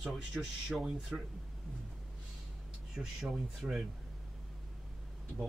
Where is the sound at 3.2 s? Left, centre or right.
Centre.